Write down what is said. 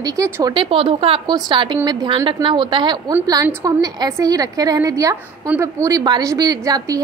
देखिए छोटे पौधों का आपको स्टार्टिंग में ध्यान रखना होता है। उन प्लांट्स को हमने ऐसे ही रखे रहने दिया, उन पर पूरी बारिश भी जाती है।